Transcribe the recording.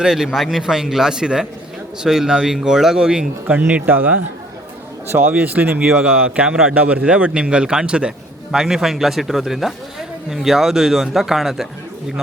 ಇಲ್ಲಿ magnifying glass ಇದೆ. So ಇಲ್ಲಿ ನಾವು ಹಿಂಗೆ ಒಳಗೋಗಿ ಹಿಂಗೆ ಕಣ್ಣಿಟ್ಟಾಗ, ಸೊ ಆಬ್ವಿಯಸ್ಲಿ ನಿಮ್ಗೆ ಇವಾಗ ಕ್ಯಾಮ್ರಾ ಅಡ್ಡ ಬರ್ತಿದೆ, ಬಟ್ ನಿಮ್ಗೆ ಅಲ್ಲಿ ಕಾಣಿಸುತ್ತೆ. ಮ್ಯಾಗ್ನಿಫೈಯಿಂಗ್ ಗ್ಲಾಸ್ ಇಟ್ಟಿರೋದ್ರಿಂದ ನಿಮ್ಗೆ ಯಾವುದು ಇದು ಅಂತ ಕಾಣುತ್ತೆ. ಈಗ.